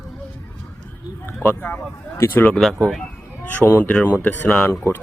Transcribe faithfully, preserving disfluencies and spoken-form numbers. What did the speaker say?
কত কিছু লোক দেখো সমুদ্রের মধ্যে স্নান করছে।